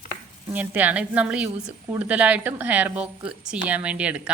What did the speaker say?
ഇങ്ങനത്തെയാണ്. ഇത് നമ്മൾ യൂസ് കൂടുതലായിട്ടും ഹെയർ ബോക്ക് ചെയ്യാൻ വേണ്ടി എടുക്കാം.